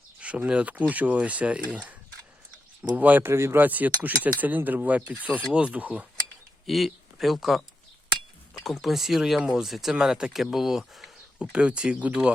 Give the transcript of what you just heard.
Щоб не відкручувалося і. Бо буває, при вібрації відкручується циліндр, буває підсос воздуху, і пилка компенсує мозги. Це в мене таке було у пилці Гудва.